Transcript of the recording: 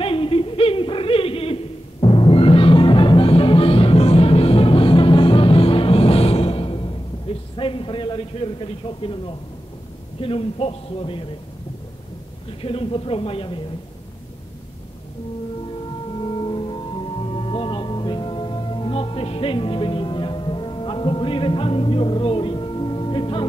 Intrighi. E sempre alla ricerca di ciò che non ho, che non posso avere, che non potrò mai avere. Oh notte, notte scendi benigna, a coprire tanti orrori e tanti